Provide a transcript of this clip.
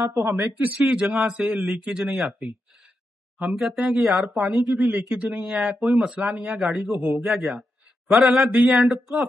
तो हमें किसी जगह से लीकेज नहीं आती। हम कहते हैं कि यार पानी की भी लीकेज नहीं है, कोई मसला नहीं है, गाड़ी को हो गया क्या। बहरहाल दी एंड।